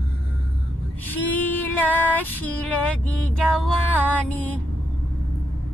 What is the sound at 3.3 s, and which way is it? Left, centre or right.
Music, centre.